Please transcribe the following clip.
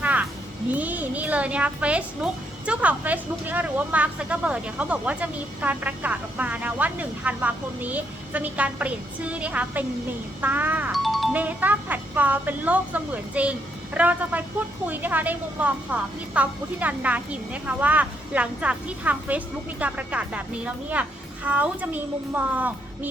ค่ะ นี่เลยนะคะ Facebook เจ้าของ Facebook เนี่ยหรือว่ามาร์คซักเกอร์เบิร์กเนี่ยเขาบอกว่าจะมีการประกาศออกมานะว่า 1 ธันวาคมนี้จะมีการเปลี่ยนชื่อนะคะเป็น Meta Meta Platform เป็นโลกเสมือนจริง เราจะไปพูดคุยนะคะในมุมมองของพี่ต๊อบวุฒินันท์นาหิมนะคะว่าหลังจากที่ทาง Facebook มีการประกาศแบบนี้แล้วเนี่ยเขาจะมีมุมมองมี